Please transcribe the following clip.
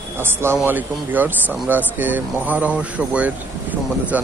আসসালামু আলাইকুম ভিউয়ার্স, আমরা আজকে মহারহস্য বইয়ের সম্বন্ধে।